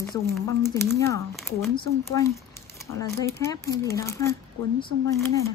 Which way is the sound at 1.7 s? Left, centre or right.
Centre.